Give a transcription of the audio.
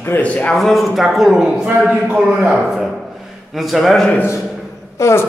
Gresia. Am văzut acolo un fel, dincolo e altfel. Înțelegeți? Ăsta.